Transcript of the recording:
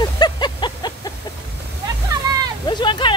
Which one?